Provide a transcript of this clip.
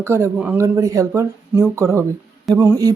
এবং আঙ্গনবাড়ি হেল্পার নিয়োগ করা হবে। এবং এই।